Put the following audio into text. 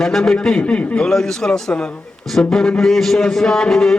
దండం పెట్టి తీసుకొని వస్తున్నారు. సుబ్రహ్మణ్యేశ్వర స్వామి.